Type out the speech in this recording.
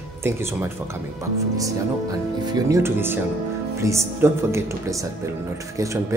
Thank you so much for coming back to this channel, and if you're new to this channel, please don't forget to press that bell notification bell.